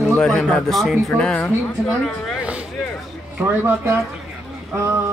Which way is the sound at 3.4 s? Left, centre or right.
Right.